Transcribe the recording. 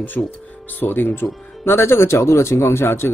住，锁定住。那在这个角度的情况下，这个。